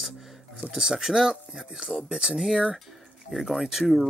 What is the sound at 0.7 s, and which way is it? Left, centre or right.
Speech, right.